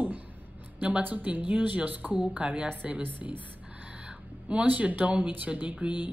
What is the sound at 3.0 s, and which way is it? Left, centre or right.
Speech, right.